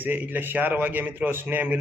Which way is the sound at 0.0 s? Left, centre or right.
Right.